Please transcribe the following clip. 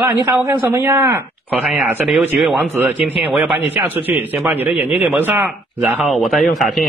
你喊我干什么呀？我看呀，这里有几位王子，今天我要把你嫁出去，先把你的眼睛给蒙上，然后我再用卡片。